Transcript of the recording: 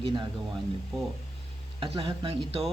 Ginagawa niyo po. At lahat ng ito